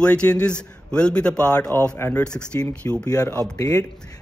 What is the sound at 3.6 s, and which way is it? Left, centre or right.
Speech, left.